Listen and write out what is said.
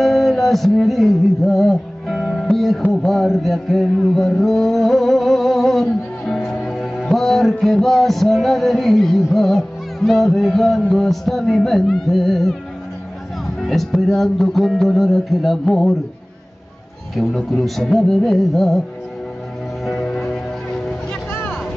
Es mi herida, viejo bar de aquel nubarrón, bar que vas a la deriva, navegando hasta mi mente, esperando con dolor aquel amor que uno cruza la vereda.